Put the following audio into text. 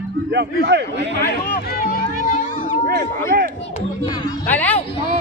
เยี่ยมไป ไป ได้แล้ว